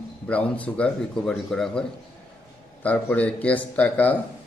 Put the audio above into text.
Brown sugar recovery করা হয়। তারপরে ক্যাশ টাকা।